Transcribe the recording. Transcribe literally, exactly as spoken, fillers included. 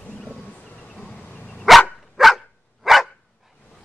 (no speech)